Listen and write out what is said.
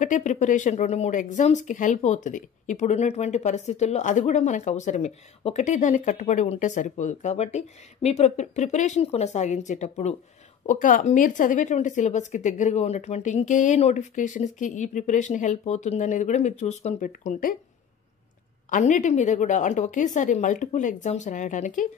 ఒకటే ప్రిపరేషన్ 2-3 ఎగ్జామ్స్కి హెల్ప్ అవుతుంది. ఇప్పుడు ఉన్నటువంటి పరిస్థితుల్లో అది కూడా మనకు అవసరమే. ఒకటే దానికి కట్టుబడి ఉంటే సరిపోదు. కాబట్టి మీ ప్రిపరేషన్ కొనసాగించేటప్పుడు ఒక మీరు చదివేటువంటి సిలబస్కి దగ్గరగా ఉన్నటువంటి ఇంకే నోటిఫికేషన్స్కి ఈ ప్రిపరేషన్ హెల్ప్ అవుతుంది అనేది కూడా మీరు చూసుకొని పెట్టుకుంటే అన్నిటి మీద కూడా అంటే ఒకేసారి మల్టిపుల్ ఎగ్జామ్స్ రాయడానికి.